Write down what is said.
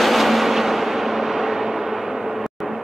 (no speech)